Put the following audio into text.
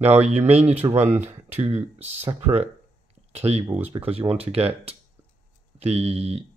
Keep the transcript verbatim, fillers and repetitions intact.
Now you may need to run two separate cables because you want to get the